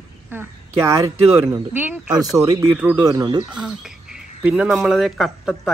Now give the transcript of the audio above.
Carrot തോരനുണ്ട്, sorry beetroot തോരനുണ്ട്. പിന്നെ നമ്മളത് കട്ട.